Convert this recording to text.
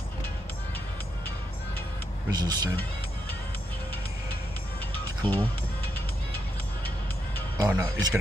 Resisted. It's cool. Oh no, he's gonna.